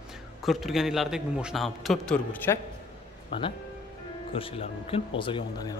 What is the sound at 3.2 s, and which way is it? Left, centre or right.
Speech, left.